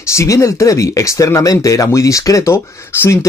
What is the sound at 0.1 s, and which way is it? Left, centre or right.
Speech, left.